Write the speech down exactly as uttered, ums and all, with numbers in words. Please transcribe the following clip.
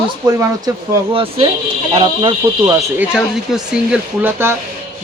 Huge পরিমাণ হচ্ছে ফ্রকও আছে আর আপনার ফতুয়া আছে। এছাড়া যদি কেউ সিঙ্গেল ফুলাতা।